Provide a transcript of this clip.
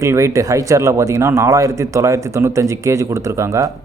Wait ஹைச்சரில் பார்த்தீங்கன்னா 4995 KG கொடுத்துருக்காங்க.